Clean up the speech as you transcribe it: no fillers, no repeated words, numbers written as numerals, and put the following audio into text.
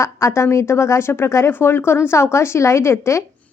आता मी इथं बघा अशा प्रकारे फोल्ड करून सावकाश शिलाई देते.